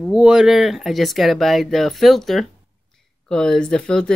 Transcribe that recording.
Water. I just gotta buy the filter because the filter.